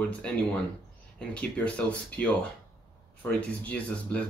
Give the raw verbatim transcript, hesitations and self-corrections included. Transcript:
Towards anyone, and keep yourselves pure, for it is Jesus, blessed.